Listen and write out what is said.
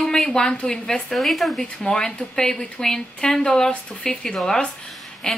You may want to invest a little bit more and to pay between $10 to $50 and